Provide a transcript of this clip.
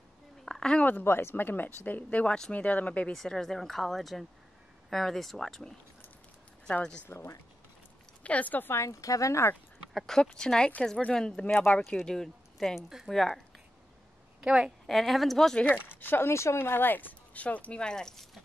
I hung out with the boys, Mike and Mitch. They watched me. They're like my babysitters. They were in college, and I remember they used to watch me because I was just a little one. Okay, let's go find Kevin, our cook tonight, because we're doing the male barbecue dude thing. We are. Okay, wait. And Evan's supposed to be here. Let me show me my legs. Show me my legs.